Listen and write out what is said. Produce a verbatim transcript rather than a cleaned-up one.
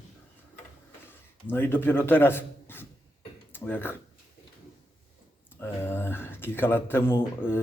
No i dopiero teraz, jak e, kilka lat temu.